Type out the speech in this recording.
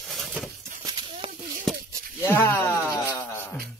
Ya.